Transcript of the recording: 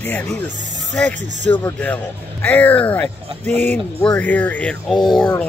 Damn, he's a sexy silver devil. All right, Dean, we're here in Orlando.